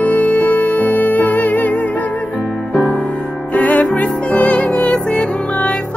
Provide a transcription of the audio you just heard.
Everything is in my